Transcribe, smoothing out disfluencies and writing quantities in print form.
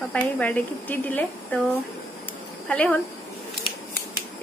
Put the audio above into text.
Papai birthday gift দি দিলে, তো ভালেই হ'ল।